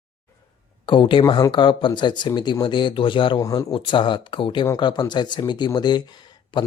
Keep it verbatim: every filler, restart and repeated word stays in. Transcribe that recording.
कवठे महांकाळ पंचायत समितीमध्ये ध्वजारोहण उत्साहात. कवठे महांकाळ पंचायत समितीमध्ये.